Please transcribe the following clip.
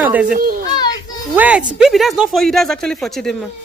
There's a wait, baby, that's not for you. That's actually for Chidinma.